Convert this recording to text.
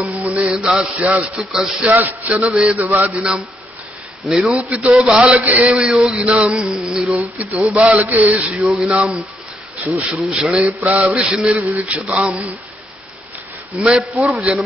मुने दास्यास्तु कस्याश्चन वेदवादिनाम निरूपितो बालक एव योगिनाम निरूपितो बालकेश योगिनाम शुश्रूषणे प्रावृष निर्विविक्षताम। मैं पूर्व जन्म